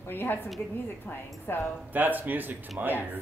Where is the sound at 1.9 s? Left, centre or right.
Right.